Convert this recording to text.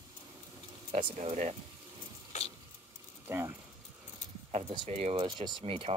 That's about it. Damn. Half this video was just me talking.